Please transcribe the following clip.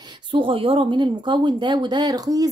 صغيرة من المكون ده، وده رخيص.